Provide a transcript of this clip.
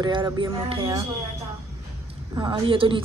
यार अभी हम उठे हैं। हाँ ये तो नीचे।